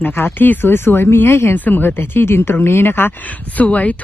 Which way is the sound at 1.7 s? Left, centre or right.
Left.